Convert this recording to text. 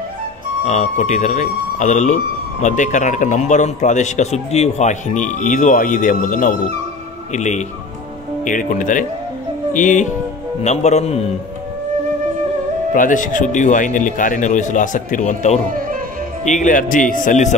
ಕೊಟ್ಟಿದ್ದಾರೆ. ಅದರಲ್ಲೂ ಮಧ್ಯ ಕರ್ನಾಟಕ ನಂಬರ್ 1 ಪ್ರಾದೇಶಿಕ ಸುದ್ದಿ ವಾಹಿನಿ ಇದು ಆಗಿದೆ ಎಂಬುದನ್ನು ಅವರು ಇಲ್ಲಿ ಹೇಳಿಕೊಂಡಿದ್ದಾರೆ. ಈ ನಂಬರ್ 1 ಪ್ರಾದೇಶಿಕ ಸುದ್ದಿ ವಾಹಿನಿಯಲ್ಲಿ ಕಾರ್ಯನಿರ್ವಹಿಸಲು ಆಸಕ್ತಿ ಇರುವಂಥವರು ಈಗಲೇ ಅರ್ಜಿ ಸಲ್ಲಿಸ.